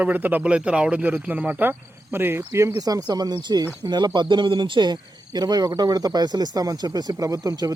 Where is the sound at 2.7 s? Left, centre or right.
Right.